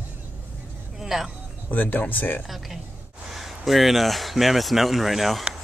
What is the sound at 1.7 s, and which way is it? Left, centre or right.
Speech, left.